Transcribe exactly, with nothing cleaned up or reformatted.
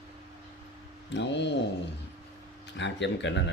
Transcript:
เอ้า หางเทียมกันนั่นน่ะ.